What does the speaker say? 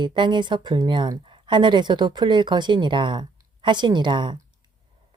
땅에서 풀면 하늘에서도 풀릴 것이니라 하시니라.